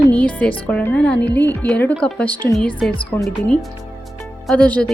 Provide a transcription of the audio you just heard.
ನೀರು ಸೇರಿಸ್ಕೊಳ್ಳೋಣ. ನಾನಿಲ್ಲಿ 2 ಕಪ್ಪಷ್ಟು ನೀರು ಸೇರಿಸ್ಕೊಂಡಿದ್ದೀನಿ. ಅದ್ರ ಜೊತೆಗೆ.